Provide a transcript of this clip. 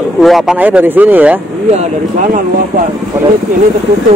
Luapan air dari sini ya? Iya, dari sana luapan. Ini tertutup.